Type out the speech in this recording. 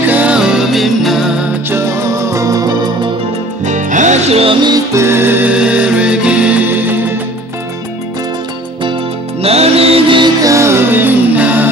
Ka obi m na-achọ. Achọrọ m ikpere gị. Naanị gị ka obi m.